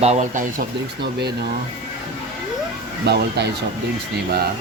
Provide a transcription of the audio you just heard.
Bawal tayo soft drinks, no, Be, no? Bawal tayo soft drinks, di ba?